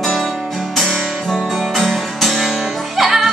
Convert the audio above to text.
(no speech)